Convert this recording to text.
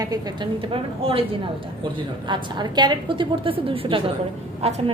এক একটা নিতে পারবেন অরিজিনালটা। অরিজিনাল। আচ্ছা, আর ক্যারেট প্রতি পড়তেছে 200 টাকা করে। আচ্ছা, আমরা।